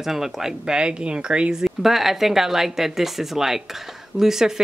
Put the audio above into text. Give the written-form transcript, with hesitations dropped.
Doesn't look like baggy and crazy. But I think I like that this is like looser.